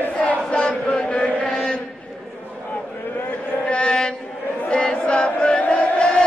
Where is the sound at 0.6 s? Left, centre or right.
Centre.